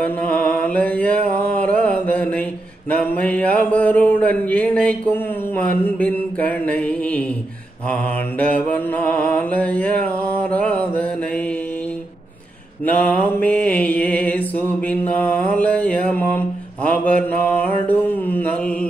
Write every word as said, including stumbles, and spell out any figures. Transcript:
ஆலய ஆராதனை நம்மை அவருடன் இணைக்கும் அன்பின் கணை. ஆண்டவன் ஆலய ஆராதனை. நாமே இயேசுவின் ஆலயமாம், அவர் நாடும் நல்.